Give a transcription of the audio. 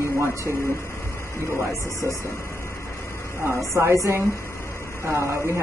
You want to utilize the system. Sizing, we